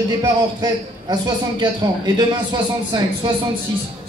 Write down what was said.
De départ en retraite à 64 ans et demain 65, 66,